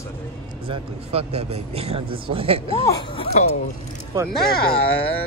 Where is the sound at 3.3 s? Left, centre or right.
Centre.